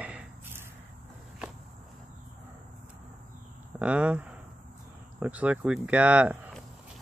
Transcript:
Looks like we got